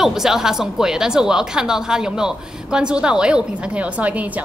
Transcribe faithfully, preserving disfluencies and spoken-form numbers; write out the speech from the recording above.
我不是要他送贵的，但是我要看到他有没有关注到我。哎，我平常可能有稍微跟你讲。